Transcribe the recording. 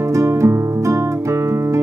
(no speech)